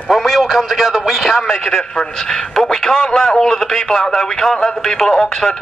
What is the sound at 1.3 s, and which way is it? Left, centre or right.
A man's voice, left.